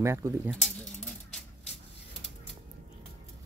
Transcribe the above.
Mét quý vị nhé.